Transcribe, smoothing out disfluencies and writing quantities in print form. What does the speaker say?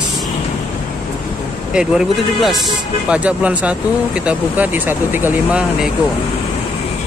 2017. Pajak bulan 1 kita buka di 135 nego.